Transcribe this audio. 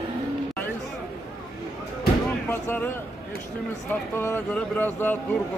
Mayıs. Hayvan pazarı geçtiğimiz haftalara göre biraz daha durgun.